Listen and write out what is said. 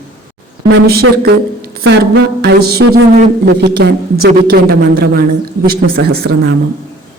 മനുഷ്യർക്ക് സർവ ഐശ്വര്യങ്ങളും ലഭിക്കാൻ ജപിക്കേണ്ട മന്ത്രമാണ് വിഷ്ണു സഹസ്രനാമം.